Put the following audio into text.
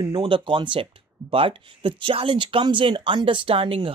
Know the concept, but the challenge comes in understanding